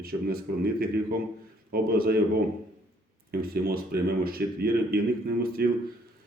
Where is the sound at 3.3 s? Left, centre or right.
Right.